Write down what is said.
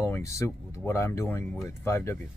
Following suit with what I'm doing with 5W.